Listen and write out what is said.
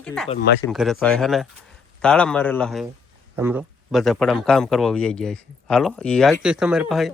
પણ માસીને ઘરે તો હે ને તાળા મારેલા હે, આમ તો બધા પણ આમ કામ કરવા વહી ગયા છે. હાલો, એ આવતી તમારી પાસે.